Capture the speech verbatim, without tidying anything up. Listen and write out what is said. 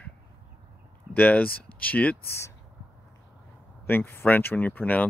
Des Cheats. Think French when you pronounce.